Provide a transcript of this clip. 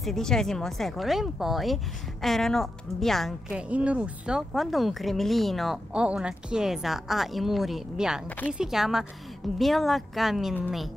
XVI secolo in poi erano bianche. In russo, quando un Cremlino o una chiesa ha i muri bianchi, si chiama Belokamenny.